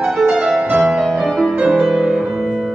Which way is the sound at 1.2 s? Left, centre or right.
Centre.